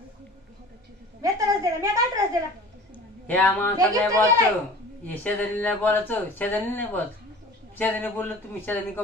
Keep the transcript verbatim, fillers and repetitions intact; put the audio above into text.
मी त्रास दिला, मी काय त्रास दिला? ह्या माणसाला नाही बोलायचं, हे शेजारी नाही बोलायचं, शेजारी नाही बोलायचं. शेजारी बोललं तुम्ही शेजारी.